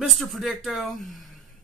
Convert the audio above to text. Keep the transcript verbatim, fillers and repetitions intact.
Mister Predicto.